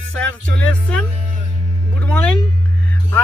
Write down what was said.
Sir চলে এসছেন, good morning.